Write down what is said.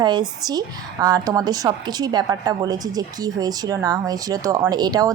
এসেছি। আর তোমাদের সব কিছুই ব্যাপারটা বলেছি যে কি হয়েছিল না হয়েছিল। তো এটাও।